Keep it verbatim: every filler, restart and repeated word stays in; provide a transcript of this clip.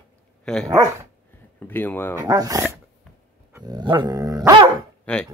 Hey, you're being loud. Hey.